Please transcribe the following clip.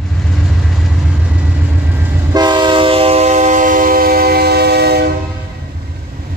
(no speech)